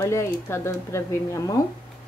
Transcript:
Olha aí, tá dando pra ver minha mão?